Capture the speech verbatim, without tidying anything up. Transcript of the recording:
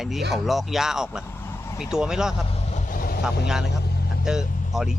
อันนี้เขาลอกหญ้าออกแล้วครับมีตัวไม่รอดครับ ฝากผลงานเลยครับฮันเตอร์ออริ